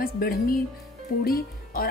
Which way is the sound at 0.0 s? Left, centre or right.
Left.